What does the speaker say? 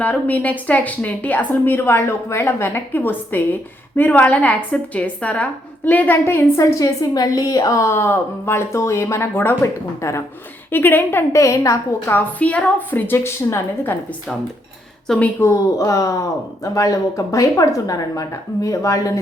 మీ next action ఏంటి? అసలు మీరు వాళ్ళు ఒకవేళ వెనక్కి వస్తే మీరు వాళ్ళని యాక్సెప్ట్ చేస్తారా, లేదంటే ఇన్సల్ట్ చేసి మళ్ళీ వాళ్ళతో ఏమైనా గొడవ పెట్టుకుంటారా? ఇక్కడ ఏంటంటే నాకు ఒక fear of rejection అనేది కనిపిస్తుంది. సో మీకు వాళ్ళు ఒక భయపడుతున్నారనమాట. వాళ్ళు.